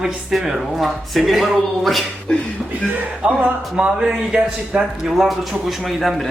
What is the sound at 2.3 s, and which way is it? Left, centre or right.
Speech, left.